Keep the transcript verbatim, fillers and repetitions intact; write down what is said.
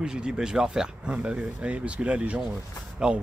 J'ai dit, ben, je vais en refaire. Bah, oui, parce que là, les gens, là, on